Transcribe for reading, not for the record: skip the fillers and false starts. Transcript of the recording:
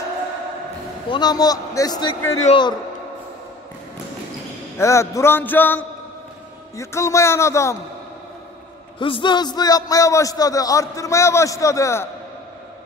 Ona destek veriyor. Evet, Durancan yıkılmayan adam. Hızlı hızlı yapmaya başladı. Arttırmaya başladı.